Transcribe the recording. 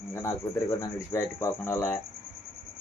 ఇంకా నా కూతురు కూడా నన్ను విడిచిపెట్టి పోకుండా.